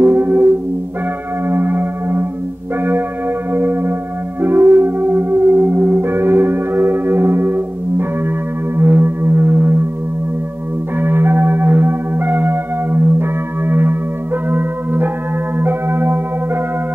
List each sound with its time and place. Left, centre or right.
0.0 s music: right
1.5 s singing bowl: right
3.5 s singing bowl: right
4.4 s music: right
8.7 s singing bowl: right
11.0 s singing bowl: right
14.5 s church bell: right
15.5 s bell: right